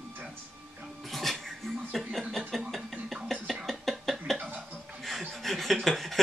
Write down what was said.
Debts? Yeah. You must be the little one that causes trouble.